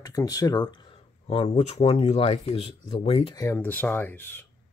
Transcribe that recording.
To consider on which one you like is the weight and the size.